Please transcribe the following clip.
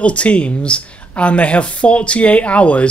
Teams, and they have 48 hours.